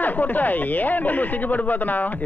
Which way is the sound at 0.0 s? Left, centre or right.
Left.